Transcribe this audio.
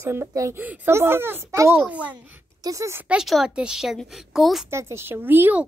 Thing. This is a special one. This is special edition, ghost edition, real.